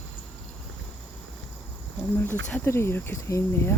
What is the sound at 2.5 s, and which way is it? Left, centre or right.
Speech, left.